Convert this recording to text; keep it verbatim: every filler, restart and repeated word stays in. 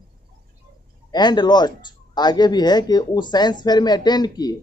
And lost, आगे भी है कि वो साइंस फेयर में अटेंड की।